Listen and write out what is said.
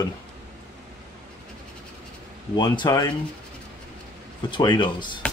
One time for $20.